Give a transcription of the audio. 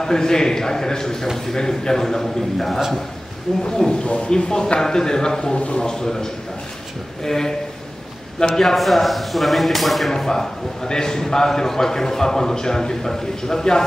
Rappresenta, anche adesso che stiamo scrivendo il piano della mobilità, un punto importante del racconto nostro della città. La piazza solamente qualche anno fa, adesso in parte, ma qualche anno fa quando c'era anche il parcheggio, la piazza.